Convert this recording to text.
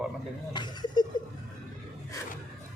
มันถึง